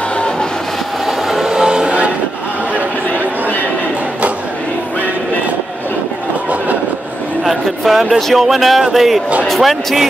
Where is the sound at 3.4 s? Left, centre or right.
Left.